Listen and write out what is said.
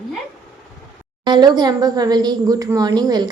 Hello Grandpa family, good morning, welcome.